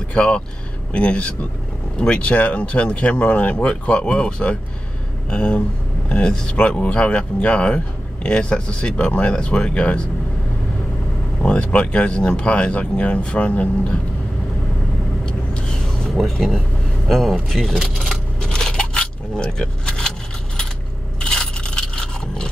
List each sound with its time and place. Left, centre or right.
0.1 s speech: centre
11.4 s speech: centre
15.2 s vehicle: centre
17.1 s speech: centre
18.5 s scrape: centre
21.2 s coin: centre